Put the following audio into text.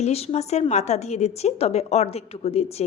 ইলিশ মাছের মাথা দিয়ে দিচ্ছি, তবে অর্ধেকটুকু দিচ্ছি।